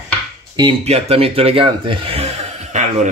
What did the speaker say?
Impiattamento elegante. Allora.